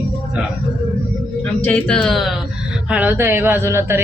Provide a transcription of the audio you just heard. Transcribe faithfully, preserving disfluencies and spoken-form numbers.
आमच्या इथं हळद आहे बाजूला तर.